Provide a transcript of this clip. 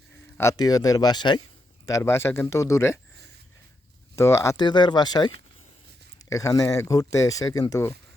আত্মীয়দের বাসায়, তার বাসা কিন্তু দূরে। তো আত্মীয়দের বাসায় এখানে ঘুরতে এসে কিন্তু।